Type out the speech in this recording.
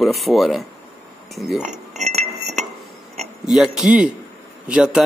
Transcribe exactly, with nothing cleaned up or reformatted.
Pra fora, entendeu? E aqui já tá.